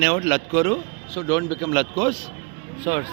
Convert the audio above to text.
అనేవాడు లత్కోరు. So don't become లత్కోస్. So.